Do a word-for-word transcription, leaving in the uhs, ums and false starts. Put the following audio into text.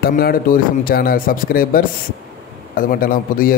Tamil Nadu tourism channel subscribers, அது மட்டும் இல்லாமல் புதிய.